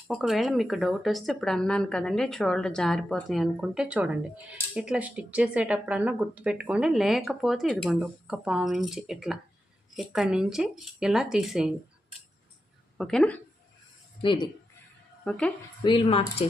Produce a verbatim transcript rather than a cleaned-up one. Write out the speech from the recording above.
ఒకవేళ మీకు డౌట్ వస్తే ఇప్పుడు అన్నాను కదండి, షోల్డర్ జారిపోతుంది అనుకుంటే చూడండి, ఇట్లా స్టిచ్ చేసేటప్పుడన్నా గుర్తుపెట్టుకోండి. లేకపోతే ఇదిగోండి ఒక్క పావు ఇంచి ఇట్లా ఇక్కడి నుంచి ఇలా తీసేయండి. ఓకేనా? ఇది okay, wheel mark చేసి.